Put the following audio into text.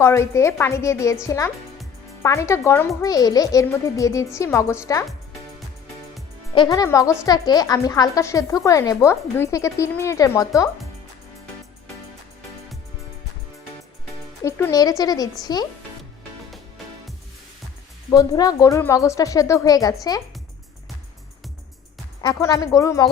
কড়াইতে পানি দিয়ে দিয়েছিলাম। পানিটা গরম হয়ে এলে এর মধ্যে দিয়ে দিচ্ছি মগজটা। এখানে মগজটাকে আমি হালকা সেদ্ধ করে নেব 2 থেকে 3 মিনিটের মতো। একটু নেড়ে চেড়ে দিচ্ছি। বন্ধুরা, গরুর মগজটা সেদ্ধ হয়ে গেছে। এখন আমি গরুর মগজ